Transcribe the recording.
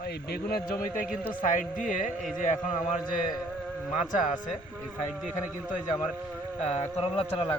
এই বেগুনের জমিতে কিন্তু সাইড দিয়ে এই যে এখন আমার যে মাচা আছে, এই সাইড দিয়ে এখানে কিন্তু এই যে আমার করলা চারা।